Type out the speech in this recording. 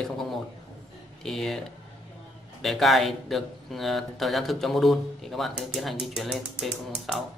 P001. Thì để cài được thời gian thực cho module thì các bạn sẽ tiến hành di chuyển lên P006.